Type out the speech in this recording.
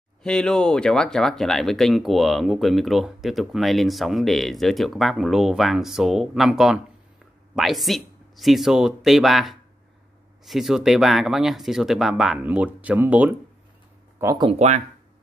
Hello, chào bác trở lại với kênh của Ngô Quyền Micro. Tiếp tục hôm nay lên sóng để giới thiệu các bác một lô vang số 5 con bãi xịn Siso T3. Siso T3 các bác nhé, Siso T3 bản 1.4 có cổng quang.